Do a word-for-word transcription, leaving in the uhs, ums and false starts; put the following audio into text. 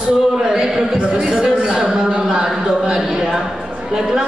Professoressa Orlando Maria. La classe.